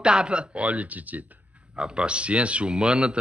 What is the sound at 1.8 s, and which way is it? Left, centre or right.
Speech, right.